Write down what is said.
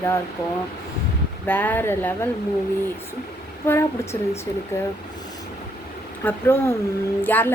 தான் இருக்கும். வேறு லெவல் மூவி, சூப்பராக பிடிச்சிருந்துச்சி எனக்கு. அப்புறம் யாரெல்லாம்.